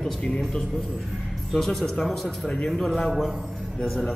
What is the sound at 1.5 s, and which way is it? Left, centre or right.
A man's voice, centre.